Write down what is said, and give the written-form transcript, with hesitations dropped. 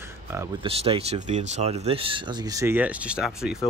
With the state of the inside of this. As you can see, yeah, it's just absolutely filthy.